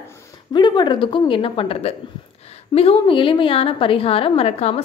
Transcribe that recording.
விடுபடுறதுக்கும் என்ன பண்ணுறது? மிகவும் எளிமையான பரிகாரம், மறக்காமல்.